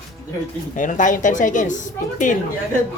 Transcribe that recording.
Meron tayong 10 seconds. 15.